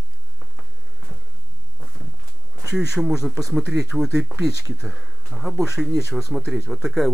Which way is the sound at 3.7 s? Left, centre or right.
Right.